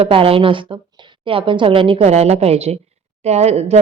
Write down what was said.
पारायण असतं, ते आपण सगळ्यांनी करायला पाहिजे. त्या जर.